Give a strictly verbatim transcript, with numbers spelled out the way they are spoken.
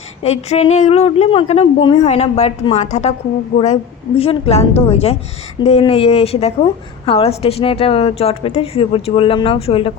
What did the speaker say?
এই ট্রেনে এগুলো উঠলে কেন বমি হয় না, বাট মাথাটা খুব ঘোরায়, ভীষণ ক্লান্ত হয়ে যায়। দেন এই এসে দেখো হাওড়া স্টেশনে একটা চট পেতে শুয়ে পড়ছি, বললাম না শরীরটা।